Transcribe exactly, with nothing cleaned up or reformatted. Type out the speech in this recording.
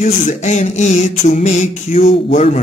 Uses A and E to make you warmer.